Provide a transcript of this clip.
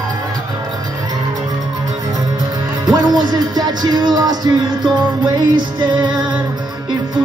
When was it that you lost your youth or wasted it?